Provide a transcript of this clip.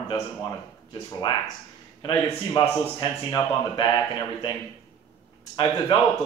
Doesn't want to just relax. And I can see muscles tensing up on the back and everything. I've developed a